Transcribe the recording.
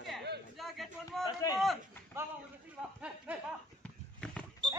Get one more, one more.